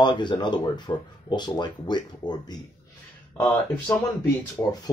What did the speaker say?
Is another word for also like whip or beat. If someone beats or